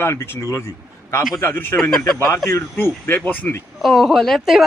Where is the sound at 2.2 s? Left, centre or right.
Left.